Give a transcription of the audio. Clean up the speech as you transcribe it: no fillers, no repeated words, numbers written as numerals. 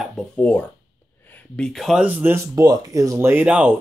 Before. Because this book is laid out